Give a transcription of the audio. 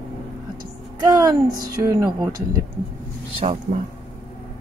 Hatte ganz schöne rote Lippen. Schaut mal.